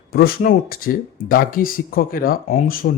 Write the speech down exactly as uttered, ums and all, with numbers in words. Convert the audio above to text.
প্রশ্ন উঠছে, দাগি শিক্ষকেরা অংশ।